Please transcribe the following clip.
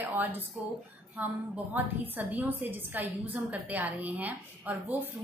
और जिसको हम बहुत ही सदियों से जिसका यूज़ हम करते आ रहे हैं, और वो फ्रूट।